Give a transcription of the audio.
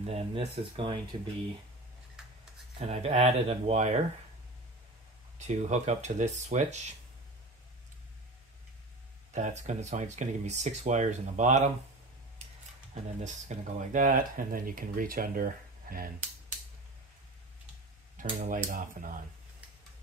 And then this is going to be, and I've added a wire to hook up to this switch. So it's going to give me 6 wires in the bottom. And then this is going to go like that. And then you can reach under and turn the light off and on.